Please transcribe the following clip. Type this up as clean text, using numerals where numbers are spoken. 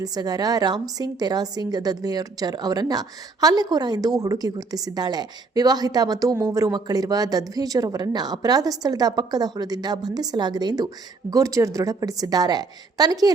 ಕೆಲಸಗಾರ ರಾಮ್ ಸಿಂಗ್ ತೆರಾ ಸಿಂಗ್ ದದ್ವೇಜರ್ ಅವರನ್ನ ಹಲ್ಲೆಕೋರ ಎಂದು ಹುಡುಕಿ ಗುರುತಿಸಿದ್ದಾಳೆ. ವಿವಾಹಿತ ಮತ್ತು ಮೂವರು ಮಕ್ಕಳಿರುವ ದದ್ವೇಜರ್ ಅವರನ್ನ ಅಪರಾಧ ಸ್ಥಳದ ಪಕ್ಕದ ಹೊಲದಿಂದ ಬಂಧಿಸಲಾಗಿದೆ ಎಂದು ಗುರ್ಜರ್ ದೃಢಪಡಿಸಿದ್ದಾರೆ. ತನಿಖೆಯಲ್ಲಿ.